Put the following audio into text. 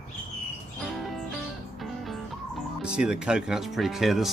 You see the coconut's pretty clear. This